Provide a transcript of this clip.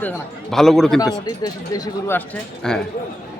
ভালো গরু কিনতেছে। মোটামুটি দেশি দেশি গরু আসছে। হ্যাঁ।